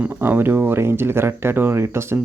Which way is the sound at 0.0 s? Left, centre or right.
Right.